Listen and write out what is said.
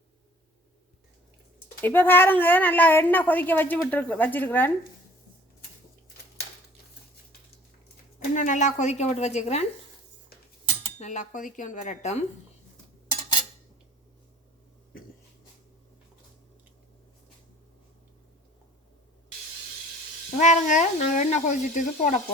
இப்போ பாருங்க, நல்லா எண்ணெய் கொதிக்க வச்சிருக்கிறேன். எண்ணெய் நல்லா கொதிக்க விட்டு வச்சுக்கிறேன். நல்லா கொதிக்க வரட்டும். பாருங்க, நான் எண்ணெய் கொதிச்சுட்டு போட.